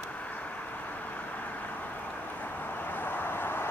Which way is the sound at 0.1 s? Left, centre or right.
Left.